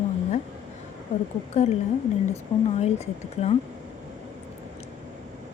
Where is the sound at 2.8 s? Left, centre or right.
Left.